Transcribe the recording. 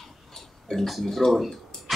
11-метровый.